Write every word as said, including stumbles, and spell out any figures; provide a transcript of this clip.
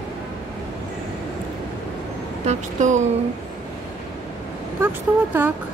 Так что, так что вот так.